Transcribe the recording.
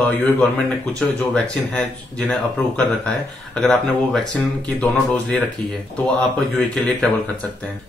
UAE government ने कुछ जो वैक्सीन है जिन्हें अप्रूव कर रखा है, अगर आपने वो वैक्सीन की दोनों डोज ले रखी है तो आप यूएई के लिए ट्रेवल कर सकते हैं।